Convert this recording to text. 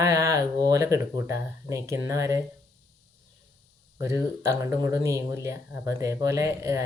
അതുപോലെ കിടക്കൂട്ടാ, എണീക്കുന്നവരെ ഒരു അങ്ങോട്ടും ഇങ്ങോട്ടും നീങ്ങില്ല. അപ്പോൾ അതേപോലെ.